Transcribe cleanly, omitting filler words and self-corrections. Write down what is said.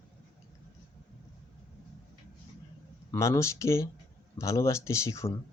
মানুষকে ভালোবাসতে শিখুন।